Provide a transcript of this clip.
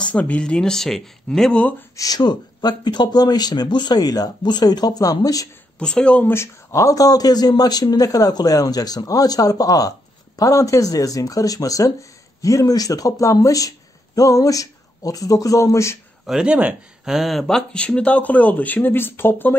Aslında bildiğiniz şey. Ne bu? Şu. Bak bir toplama işlemi. Bu sayıyla bu sayı toplanmış. Bu sayı olmuş. Alt alta yazayım bak şimdi ne kadar kolay anlayacaksın. A çarpı A. Parantezle yazayım karışmasın. 23'te toplanmış. Ne olmuş? 39 olmuş. Öyle değil mi? He, bak şimdi daha kolay oldu. Şimdi biz toplama